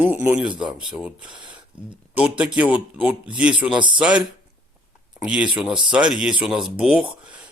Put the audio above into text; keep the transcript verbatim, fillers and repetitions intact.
Но не сдамся. Вот, вот такие вот, вот есть у нас царь, есть у нас царь, есть у нас Бог.